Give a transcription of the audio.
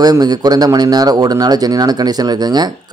மிக குறைந்த மணி நேரம் ஓடுனால ஜெனினான கண்டிஷனில் இருக்குதுங்க.